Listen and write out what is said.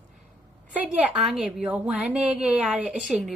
စိတ်ပျက်အားငယ်ပြီးတော့ဝမ်းနည်းခဲ့ရတဲ့အချိန်တွေ။